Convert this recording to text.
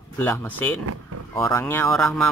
Belah mesin, orangnya orang.